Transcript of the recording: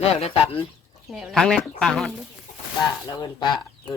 แล้วแล้วตำ แล้ว ทางนี้ป้าฮอด ป้าเราเอิ้นป้า